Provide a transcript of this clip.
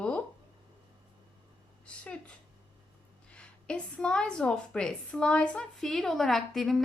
Süt. A slice of bread. Slice'ın fiil olarak dilimle.